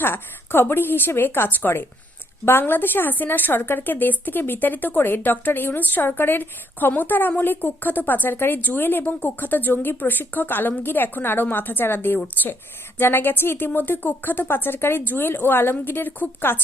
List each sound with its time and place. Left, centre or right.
0.0 s a woman's voice: left